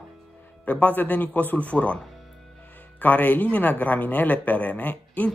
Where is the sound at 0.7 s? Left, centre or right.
Left.